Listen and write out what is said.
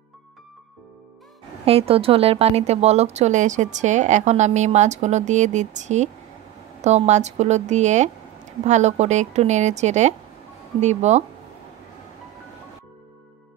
এই তো ঝোলের পানিতে বলক চলে এসেছে। এখন আমি মাছগুলো দিয়ে দিচ্ছি। তো মাছগুলো দিয়ে ভালো করে একটু নেড়ে চেড়ে দিব।